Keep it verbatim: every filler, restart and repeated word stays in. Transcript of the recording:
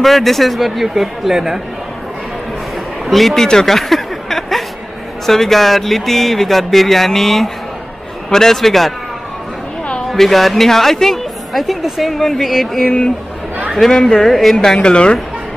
This is what you cooked, Lena. Litti choka. So we got litti, we got biryani. What else we got? We got nihao. I think I think the same one we ate in, remember, in Bangalore.